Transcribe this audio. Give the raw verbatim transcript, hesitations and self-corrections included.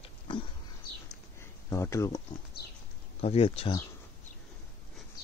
Hotel काफ़ी अच्छा।